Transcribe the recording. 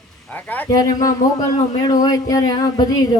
જ્યારે માં મોગલનો મેળો હોય ત્યારે આ બધી જ.